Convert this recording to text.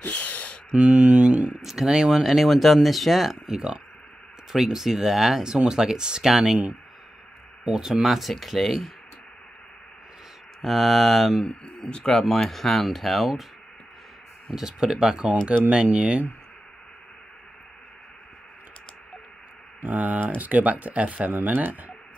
Can anyone done this yet? You got frequency there. It's almost like it's scanning automatically. Let's grab my handheld and just put it back on. Go menu. Let's go back to FM a minute.